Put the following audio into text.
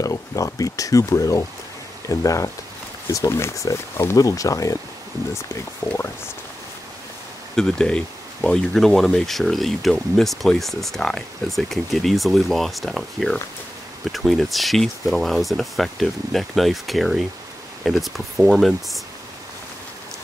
Not be too brittle, and that is what makes it a little giant in this big forest. To the day, well, you're going to want to make sure that you don't misplace this guy, as it can get easily lost out here. Between its sheath that allows an effective neck knife carry and its performance.